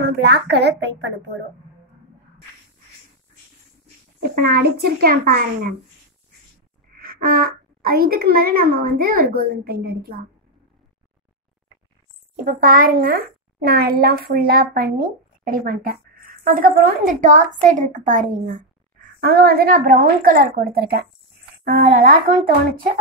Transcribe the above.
Black colour paint பண்ண போகிறோம். இப்போ நான் அடிச்சிருக்கேன் பாருங்க. இதுக்கு மேலே நம்ம வந்து ஒரு கோல்டன் பெயிண்ட் அடிக்கலாம். இப்போ பாருங்க, நான் எல்லாம் ஃபுல்லாக பண்ணி ரெடி பண்ணிட்டேன். அதுக்கப்புறம் இந்த டாப் சைடு இருக்குது பாருங்க, அங்கே வந்து நான் ப்ரௌன் கலர் கொடுத்துருக்கேன். நல்லா இருக்கும்னு தோணுச்சு.